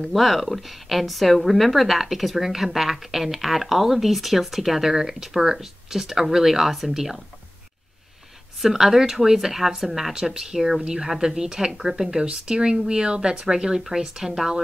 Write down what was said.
Load. And so remember that, because we're going to come back and add all of these deals together for just a really awesome deal. Some other toys that have some matchups here, you have the VTech Grip and Go steering wheel that's regularly priced $10.